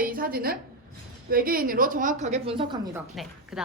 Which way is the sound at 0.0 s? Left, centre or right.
Right.